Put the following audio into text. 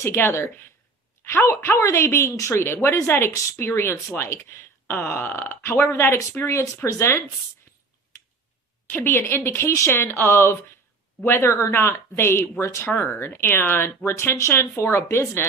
Together. How are they being treated? What is that experience like? However that experience presents can be an indication of whether or not they return. And retention for a business.